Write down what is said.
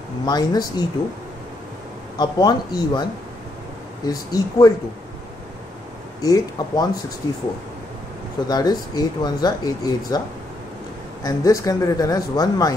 minus E2 upon E1 is equal to 8 upon 64. So that is 8 ones are 8 eights are, and this can be written as 1 minus.